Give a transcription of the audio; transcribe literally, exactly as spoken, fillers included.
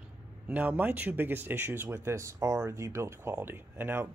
Now, my two biggest issues with this are the build quality. And now,